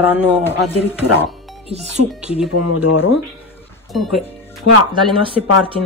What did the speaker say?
Saranno addirittura i succhi di pomodoro. Comunque qua dalle nostre parti.